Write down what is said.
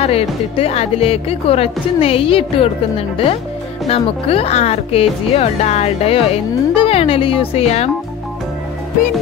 എടുത്തിട്ട് അതിലേക്ക് കുറച്ച് നെയ്യ് ഇട്ട് കൊടുക്കുന്നുണ്ട്. നമുക്ക് RKGയോ ഡാൽഡയോ എന്ത് വേണേലും യൂസ് ചെയ്യാം. പിന്നെ